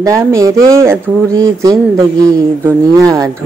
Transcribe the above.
ना मेरे अधूरी जिंदगी, दुनिया।